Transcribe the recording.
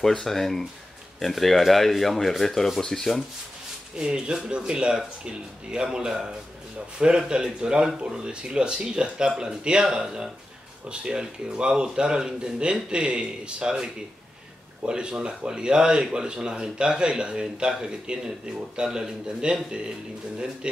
Fuerzas entre Garay, digamos, y el resto de la oposición? Yo creo que digamos, la oferta electoral, por decirlo así, ya está planteada. Ya. O sea, el que va a votar al intendente sabe que cuáles son las cualidades, cuáles son las ventajas y las desventajas que tiene de votarle al intendente. El intendente.